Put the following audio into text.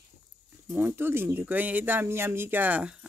Muito lindo. Ganhei da minha amiga.